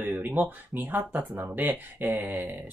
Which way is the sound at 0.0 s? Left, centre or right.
Right.